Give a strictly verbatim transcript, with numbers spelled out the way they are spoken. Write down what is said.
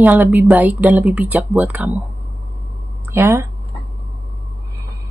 Yang lebih baik dan lebih bijak buat kamu. Ya.